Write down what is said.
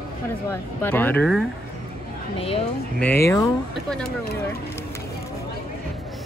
What is what? Butter? Butter? Mayo? Mayo? Look what number we were.